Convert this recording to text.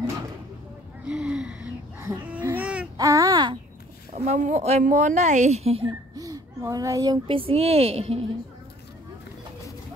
Ah, Monay. Monay yung pisngi.